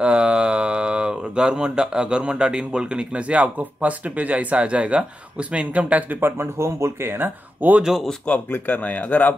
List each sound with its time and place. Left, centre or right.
0.0 s speech: right
6.2 s speech: right
7.8 s speech: centre
8.5 s speech: left